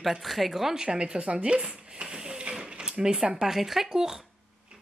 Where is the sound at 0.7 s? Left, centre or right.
Right.